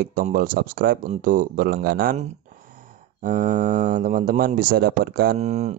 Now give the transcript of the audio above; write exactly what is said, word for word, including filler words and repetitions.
Tombol subscribe untuk berlangganan. Teman-teman bisa dapatkan.